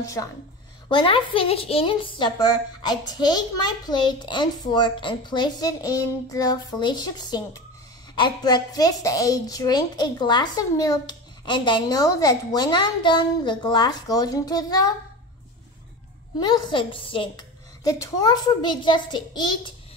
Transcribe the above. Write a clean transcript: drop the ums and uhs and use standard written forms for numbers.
When I finish eating supper, I take my plate and fork and place it in the Fleishig sink. At breakfast, I drink a glass of milk, and I know that when I'm done, the glass goes into the milchig sink. The Torah forbids us to eat.